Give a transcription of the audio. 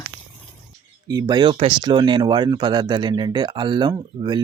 ఈ బయోపెస్ట్లో నేను వాడిన పదార్థాలు ఏంటంటే అల్లం,